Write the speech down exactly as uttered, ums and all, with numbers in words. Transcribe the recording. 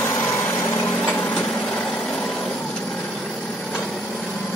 (no speech)